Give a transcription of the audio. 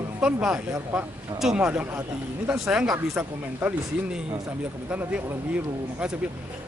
Nonton bayar, Pak. Cuma dalam arti ini kan saya nggak bisa komentar di sini, sambil komentar nanti orang biru. Makanya saya bilang.